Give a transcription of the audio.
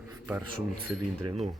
В першому циліндрі, ну,